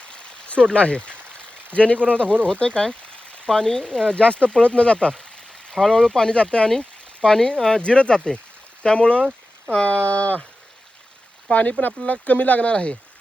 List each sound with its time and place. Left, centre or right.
0.0 s a sound: left
1.7 s speech: left
2.2 s speech: right
2.5 s a sound: left
3.5 s speech: centre
10.1 s speech: left
11.5 s speech: left